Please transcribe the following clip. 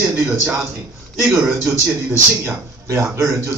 建立了家庭，一个人就建立了信仰，两个人就。